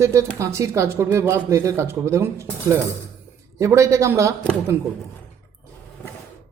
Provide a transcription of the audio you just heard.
এটা কাঁচির কাজ করবে বা ব্লেডের কাজ করবে। দেখুন, খুলে গেল। এরপরে এটাকে আমরা ওপেন করব।